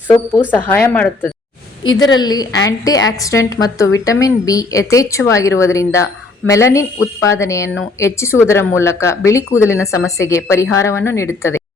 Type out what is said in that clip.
ಸೊಪ್ಪು ಸಹಾಯ ಮಾಡುತ್ತದೆ. ಇದರಲ್ಲಿ ಆಂಟಿ ಆಕ್ಸಿಡೆಂಟ್ ಮತ್ತು ವಿಟಮಿನ್ ಬಿ ಯಥೇಚ್ಛವಾಗಿರುವುದರಿಂದ ಮೆಲನಿನ್ ಉತ್ಪಾದನೆಯನ್ನು ಹೆಚ್ಚಿಸುವುದರ ಮೂಲಕ ಬಿಳಿ ಕೂದಲಿನ ಸಮಸ್ಯೆಗೆ ಪರಿಹಾರವನ್ನು ನೀಡುತ್ತದೆ.